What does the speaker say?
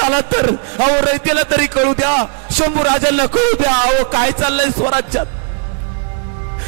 आला तर अहो रयतेला तरी कळू द्या, शंभू राजांना कळू द्या, अहो काय चाललंय स्वराज्यात.